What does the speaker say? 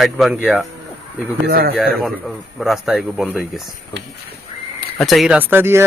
Side ভাঙ্গিয়া এগু গেছে গিয়া, এখন রাস্তা এগু বন্ধ হয়ে গেছে। আচ্ছা, এই রাস্তা দিয়ে।